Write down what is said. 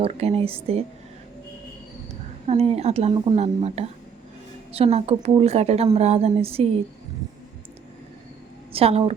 ఎవరికైనా ఇస్తే అని అట్లా అనుకున్నాను అనమాట. సో నాకు పూలు కట్టడం రాదనేసి చాలా వరకు.